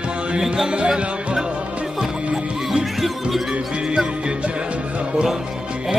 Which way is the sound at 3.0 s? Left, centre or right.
Centre.